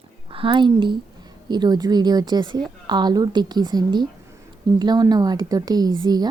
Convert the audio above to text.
Hi అండి, ఈరోజు video వచ్చేసి ఆలు టిక్కీస్ అండి. ఇంట్లో ఉన్న వాటితోటి ఈజీగా.